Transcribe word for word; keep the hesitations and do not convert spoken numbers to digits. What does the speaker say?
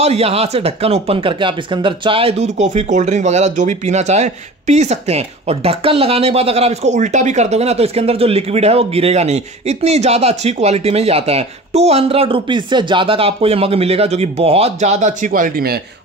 और यहाँ से ढक्कन ओपन करके आप इसके अंदर चाय, दूध, coffee, cold drink वगैरह जो भी पीना चाहें पी सकते हैं। और ढक्कन लगाने के बाद अगर आप इसको उल्टा भी कर दोगे ना तो इसके अंदर जो लिक्विड है वो गिरेगा नहीं, इतनी ज्यादा अच्छी क्वालिटी में ही आता है। Two hundred rupees से ज्यादा का आपको ये मग मिलेगा, जो कि बहुत ज्यादा अच्छी क्वालिटी में है।